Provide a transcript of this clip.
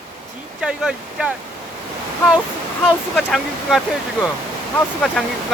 진짜 이거 진짜 하우스가 잠길 것 같아요. 지금 하우스가 잠길 것.